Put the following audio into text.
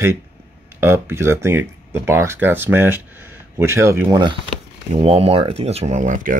Taped up because I think the box got smashed. Which, hell, if you want to, in Walmart, I think that's where my wife got.